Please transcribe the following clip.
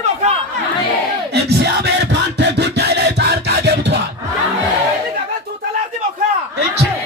እግዚአብሔር በአንተ ጉዳይ ላይ ጣልቃ ገብቷል። እቺ።